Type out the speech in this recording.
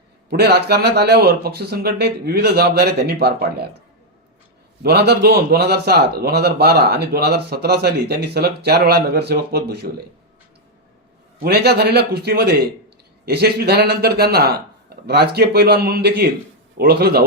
पुढे राजकारणात आल्यावर पक्ष संघटनेत विविध जबाबदाऱ्या त्यांनी पार पाडल्यात. 2002, 2007, 2012 आणि 2017 साली त्यांनी सलग चार वेळा नगरसेवक पद भूषवले. पुण्याच्या झालेल्या कुस्तीमध्ये यशस्वी झाल्यानंतर त्यांना राजकीय पैलवान म्हणून देखील ओळखलं जाऊ.